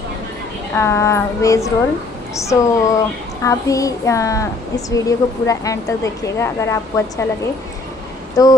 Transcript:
Veg roll. सो आप भी इस वीडियो को पूरा एंड तक देखिएगा अगर आपको अच्छा लगे तो।